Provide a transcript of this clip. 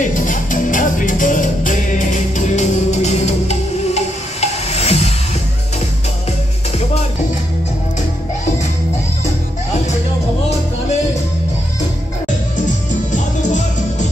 Happy birthday to you. Come on. ताली बजाओ, come on, ताली। हाथ ऊपर।